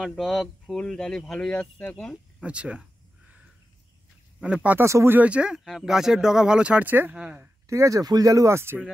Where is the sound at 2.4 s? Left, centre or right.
Centre.